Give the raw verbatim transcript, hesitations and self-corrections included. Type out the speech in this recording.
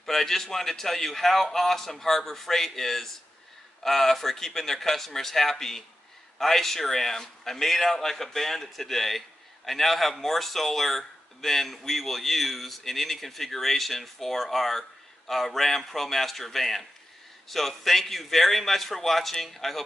But I just wanted to tell you how awesome Harbor Freight is uh, for keeping their customers happy. I sure am. I made out like a bandit today. I now have more solar than we will use in any configuration for our uh, Ram ProMaster van. So thank you very much for watching. I hope